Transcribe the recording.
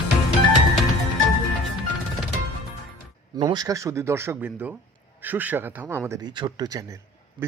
নমস্কার সুধী দর্শকবৃন্দ, সুস্বাগতম আমাদের এই ছোট্ট চ্যানেল।